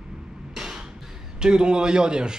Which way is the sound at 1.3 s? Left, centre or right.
Right.